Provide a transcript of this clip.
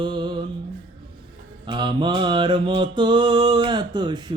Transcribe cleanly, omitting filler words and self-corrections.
আমার মতো এত।